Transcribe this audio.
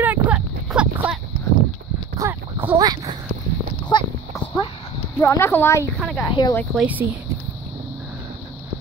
Clap, clap, clap, clap, clap, clap, clap. Bro, I'm not gonna lie, you kind of got hair like Lacey.